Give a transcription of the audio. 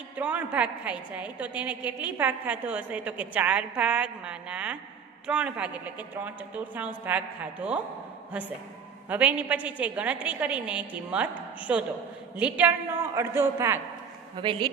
ત્રણ ભાગ ખાઈ જાય તો તેણે કેટલી ભાગ ખાધો હશે? તો કે ચાર ભાગમાંના ત્રણ ભાગ, એટલે કે 3/4 ભાગ ખાધો હશે. હવે એની પછી છે ગણતરી કરીને કિંમત શોધો. લીટરનો અડધો ભાગ. હવે.